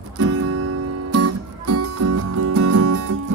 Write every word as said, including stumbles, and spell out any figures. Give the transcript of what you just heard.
(no speech)